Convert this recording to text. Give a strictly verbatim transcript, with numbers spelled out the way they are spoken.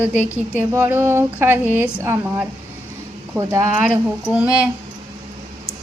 দেখিতে বড় খাহেশ আমার। খোদার হুকুমে।